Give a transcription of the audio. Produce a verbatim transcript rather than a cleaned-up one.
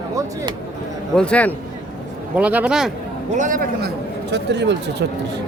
বলছি। বলছেন? বলা যাবে না? বলা যাবে কেন? ছত্রিশ বলছি, ছত্রিশ।